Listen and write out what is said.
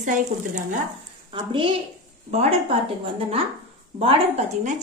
ஆகி கொடுத்துருக்காங்க. அப்படியே பார்டர் பார்ட்டுக்கு வந்தோன்னா பார்டர் பார்த்தீங்கன்னா.